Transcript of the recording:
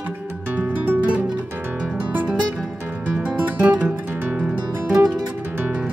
(no speech)